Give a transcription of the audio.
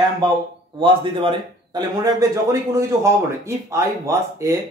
অ্যাম বা ওয়াজ দিতে পারে। তাহলে মনে রাখবে, যখনই কোনো কিছু হওয়া বলে, if I was a